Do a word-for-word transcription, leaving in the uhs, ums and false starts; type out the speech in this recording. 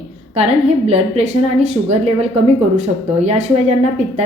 कारण हे blood pressure आणि शुगर लेवल कमी करू शकतं. याशिवाय ज्यांना पित्ता